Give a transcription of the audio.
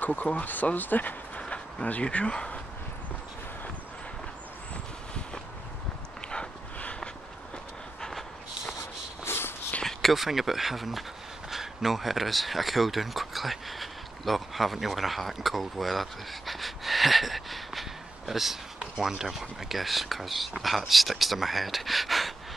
Cocoa Thursday, as usual. Cool thing about having no hair is I cool down quickly. Though having to wear a hat in cold weather is one down, I guess, because the hat sticks to my head.